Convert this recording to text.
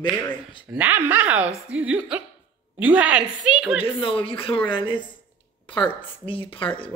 Marriage? Not my house. You hiding secrets. Well, just know if you come around these parts.